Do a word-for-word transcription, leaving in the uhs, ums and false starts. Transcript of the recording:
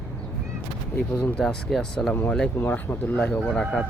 এই পর্যন্ত আজকে। আসসালামু আলাইকুম রহমতুল্লাহ বরাকাত।